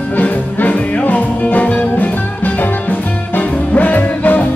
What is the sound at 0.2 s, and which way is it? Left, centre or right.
Music, left.